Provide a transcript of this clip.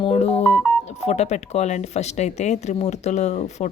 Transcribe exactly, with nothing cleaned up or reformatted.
మూడు ఫోటో పెట్టుకోవాలండి. ఫస్ట్ అయితే త్రిమూర్తులు ఫోటో.